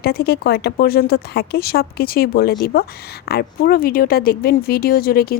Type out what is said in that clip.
থেকে কয়টা পর্যন্ত থাকে সব কিছুই বলে দিব। আর পুরো ভিডিওটা দেখবেন, ভিডিও জুড়ে কিন্তু।